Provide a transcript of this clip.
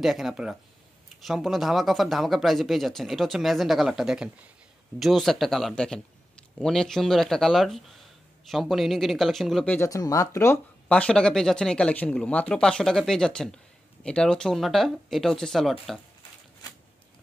দেখেন আপনারা, সম্পূর্ণ ধামাকা অফার, ধামাকা প্রাইসে পেয়ে যাচ্ছেন। এটা হচ্ছে ম্যাজেন্টা কালারটা, দেখেন জোস একটা কালার, দেখেন অনেক সুন্দর একটা কালার। সম্পূর্ণ ইউনিক ইউনিক কালেকশনগুলো পেয়ে যাচ্ছেন মাত্র 500 টাকা পেয়ে যাচ্ছেন এই কালেকশনগুলো, মাত্র 500 টাকা পেয়ে যাচ্ছেন। এটার হচ্ছে ওড়নাটা, এটা হচ্ছে সালোয়ারটা।